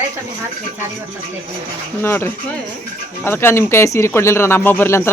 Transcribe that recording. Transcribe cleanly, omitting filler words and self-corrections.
ನೋಡ್ರಿ, ಅದಕ್ಕೆ ನಿಮ್ಮ ಕೈ ಸೀರೆ ಕೊಡ್ಲಿಲ್ಲ, ನಮ್ಮ ಬರ್ಲಿ ಅಂತ.